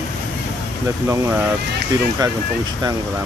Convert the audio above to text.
នៅក្នុងទីរួមខេត្តកំពង់ឆ្នាំងសាលា។